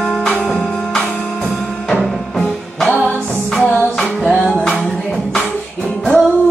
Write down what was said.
Las calls camarers.